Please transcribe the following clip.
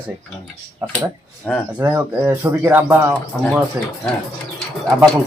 আছে না? হ্যাঁ। আচ্ছা, যাই হোক, শফিকের আব্বা আম্মু আছে? হ্যাঁ। আব্বা কোন?